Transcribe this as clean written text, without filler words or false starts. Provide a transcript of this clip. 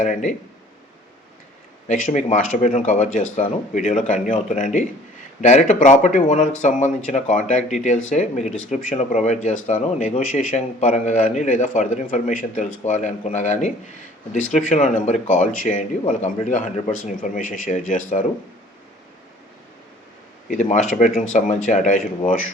అండి. నెక్స్ట్ మీకు master bedroom cover చేస్తాను. వీడియోలో కంటిన్యూ అవుతుందండి. డైరెక్ట్ ప్రాపర్టీ ఓనర్కి సంబంధించిన కాంటాక్ట్ డీటెయిల్సే మీకు డిస్క్రిప్షన్లో ప్రొవైడ్ చేస్తాను. నెగోషియేషన్ పరంగా కానీ లేదా ఫర్దర్ ఇన్ఫర్మేషన్ తెలుసుకోవాలి అనుకున్నా కానీ డిస్క్రిప్షన్లో నెంబర్కి కాల్ చేయండి. వాళ్ళు కంప్లీట్గా 100% ఇన్ఫర్మేషన్ షేర్ చేస్తారు. ఇది మాస్టర్ బెడ్రూమ్కి సంబంధించిన అటాచ్డ్ వాష్.